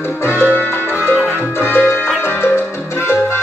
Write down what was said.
(no speech)